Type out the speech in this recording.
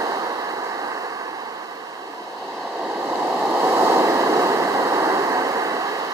(no speech)